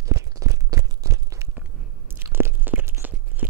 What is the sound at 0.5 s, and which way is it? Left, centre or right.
Crunch, right.